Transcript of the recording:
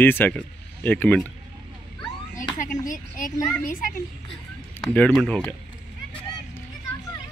20 second, 1 minute. 1 second, 1 minute 20 second. 1.5 minute ہو گیا۔